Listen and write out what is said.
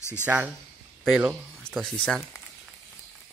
Sisal, pelo, esto es sisal.